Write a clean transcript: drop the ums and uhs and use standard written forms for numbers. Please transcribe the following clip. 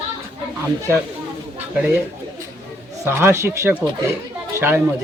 आमच्याकडे सहा शिक्षक होते शाळेमध्ये.